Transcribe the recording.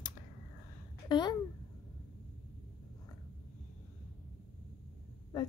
And